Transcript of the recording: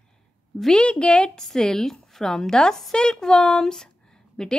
We get silk from the silkworms. बेटे,